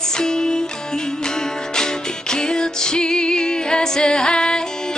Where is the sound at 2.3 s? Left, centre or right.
Centre.